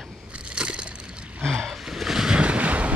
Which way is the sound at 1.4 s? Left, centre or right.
Centre.